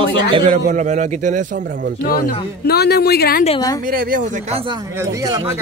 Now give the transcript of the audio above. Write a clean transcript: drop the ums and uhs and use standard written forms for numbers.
Pero por lo menos aquí tenés sombra, montón. No, no, no, no es muy grande, va. Mire, viejo, se cansa en el día la.